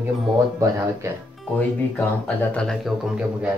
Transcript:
मौत बरहक है, कोई भी काम अल्लाह ताला के हुक्म के बगैर।